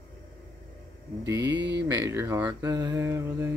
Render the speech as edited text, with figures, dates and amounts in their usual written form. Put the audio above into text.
D major, hark the herald.